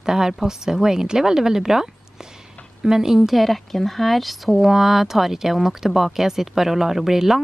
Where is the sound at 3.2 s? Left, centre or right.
Centre.